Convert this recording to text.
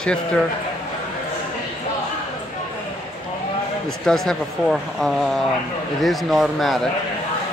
Shifter. This does have a four, it is an automatic.